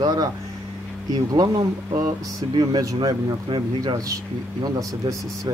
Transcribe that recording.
I uglavnom si bio među najboljima, ako najbolji igrač i onda se desi sve.